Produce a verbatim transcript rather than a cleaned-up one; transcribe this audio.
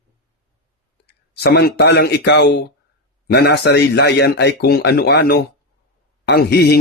Samantalang ikaw na nasa laylayan ay kung ano-ano ang hihingi.